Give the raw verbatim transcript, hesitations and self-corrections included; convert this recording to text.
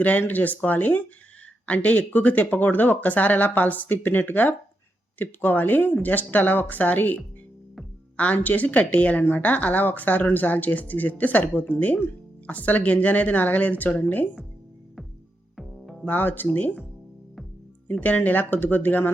Grinder చేసుకోవాలి. అంటే ఎక్కువగా తిప్పకూడదు, ఒక్కసారి అలా పల్స్ తిప్పినట్టుగా తిప్పుకోవాలి. జస్ట్ అలా ఒకసారి ఆన్ చేసి కట్టేయాలన్నమాట. అలా ఒకసారి రెండు సార్లు చేసి తీసేస్తే సరిపోతుంది. అస్సలు గింజ అనేది నలగలేదు చూడండి, బాగా వచ్చింది. ఇంతేనండి. ఇలా కొద్ది కొద్దిగా మనం.